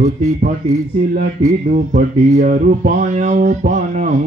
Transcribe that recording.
धोती फटी सिलटी दुपटी अरु पायउ पानहु।